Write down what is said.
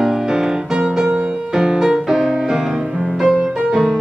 (no speech)